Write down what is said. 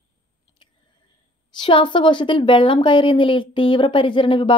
ശ്വാസകോശത്തിൽ വെള്ളം കയറിയ നിലയിൽ തീവ്രപരിചരണ വിഭാഗം.